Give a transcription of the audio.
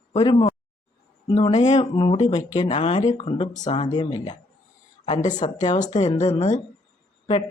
ഒരു നുണയെ മൂടി വയ്ക്കാൻ ആരെക്കൊണ്ടും സാധ്യമല്ല. അതിന്റെ സത്യാവസ്ഥ എന്തെന്ന്.